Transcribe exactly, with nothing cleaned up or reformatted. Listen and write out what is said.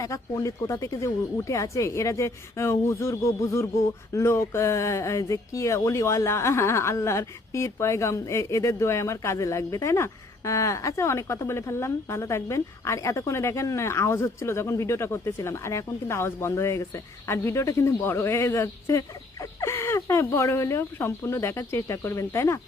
এক এক পণ্ডিত কোথা থেকে যে উঠে আছে, এরা যে হুজুর্গ বুজুর্গ লোক, যে কি অলিওয়ালা, আল্লাহর পীর পয়গাম, এদের দোয়ায় আমার কাজে লাগবে, তাই না? আচ্ছা, অনেক কথা বলে ফেললাম, ভালো থাকবেন। আর এতক্ষণে দেখেন আওয়াজ হচ্ছিল যখন ভিডিওটা করতেছিলাম, আর এখন কিন্তু আওয়াজ বন্ধ হয়ে গেছে, আর ভিডিওটা কিন্তু বড় হয়ে যাচ্ছে। বড় হলেও সম্পূর্ণ দেখার চেষ্টা করবেন, তাই না?